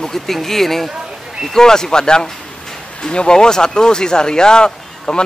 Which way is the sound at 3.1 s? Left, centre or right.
Left.